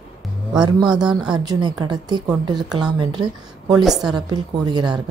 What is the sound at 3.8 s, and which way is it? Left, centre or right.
Speech, centre.